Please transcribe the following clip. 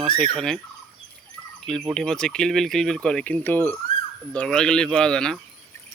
মাছ এখানে কিলপুঁটি মাছে কিলবিল কিলবিল করে, কিন্তু দরবার গেলেই পাওয়া যায় না।